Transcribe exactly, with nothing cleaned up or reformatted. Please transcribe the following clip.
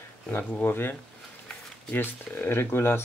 Na głowie. Jest regulacja.